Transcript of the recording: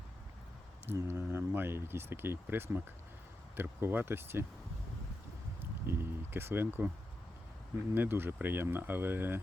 Має якийсь такий присмак терпкуватості і кислинку. Не дуже приємно, але.